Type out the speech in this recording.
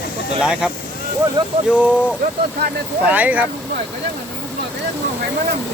หลายครับ อยู่ ฝายครับ ลูกหน่อยก็ยังลูกหน่อยก็ยังให้มานำ